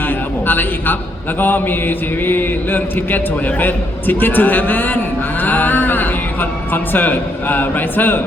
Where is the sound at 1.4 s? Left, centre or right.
Left.